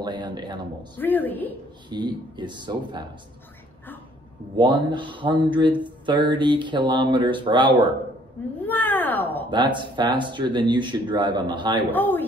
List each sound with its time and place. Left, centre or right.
0.0 s speech: centre
0.9 s a woman's voice: centre
1.9 s speech: centre
4.6 s speech: right
8.6 s a sound: centre
9.5 s speech: centre
11.9 s a woman's voice: centre